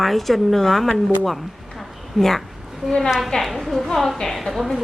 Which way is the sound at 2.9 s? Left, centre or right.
Centre.